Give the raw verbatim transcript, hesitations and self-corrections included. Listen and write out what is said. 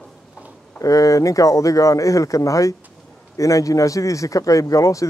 Ninkaa odayga aan ehelka nahay inaan jinaasadiisa ka qayb galo.